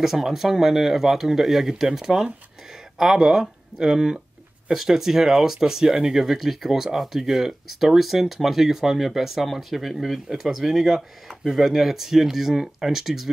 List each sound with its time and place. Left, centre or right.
0.0 s speech: centre